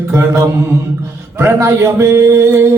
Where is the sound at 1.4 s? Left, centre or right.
Right.